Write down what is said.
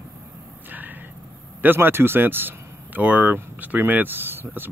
That's my 2 cents, or it's 3 minutes.